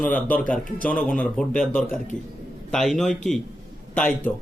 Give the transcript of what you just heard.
আর দরকার কি? জনগণের ভোট দেওয়ার দরকার কি? তাই নয় কি? তাই তো।